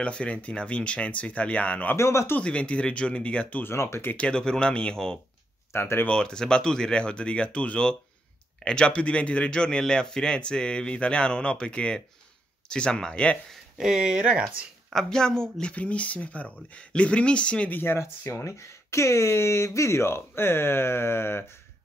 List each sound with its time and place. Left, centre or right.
0.0 s speech: centre
2.0 s speech: left
2.4 s speech: left
3.6 s speech: left
4.3 s speech: centre
5.7 s speech: left
6.0 s speech: centre
13.7 s speech: centre
15.0 s speech: centre
15.7 s speech: left
17.6 s speech: left
18.4 s speech: left